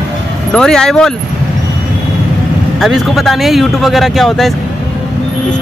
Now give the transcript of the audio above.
डोरी आई बोल। अभी इसको पता नहीं है यूट्यूब वगैरह क्या होता है।